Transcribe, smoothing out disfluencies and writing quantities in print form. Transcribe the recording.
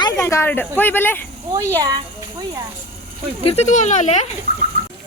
Card ಪೋಯ್ ಬಲೆ. ತಿರ್ತು ತೂವಲ್ಲ ಅಲ್ಲೇ.